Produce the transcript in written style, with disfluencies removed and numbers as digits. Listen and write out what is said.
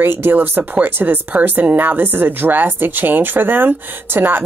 Deal of support to this person. Now this is a drastic change for them to not